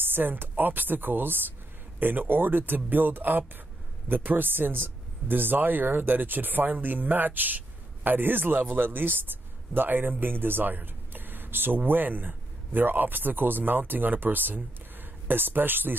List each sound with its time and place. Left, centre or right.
0.0 s speech: right